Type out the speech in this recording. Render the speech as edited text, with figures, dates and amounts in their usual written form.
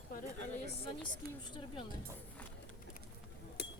Pary, ale jest za niski i uszczerbiony.